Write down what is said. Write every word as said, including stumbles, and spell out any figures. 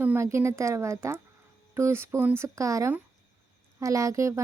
మగ్గిన తర్వాత two spoons కారం, అలాగే.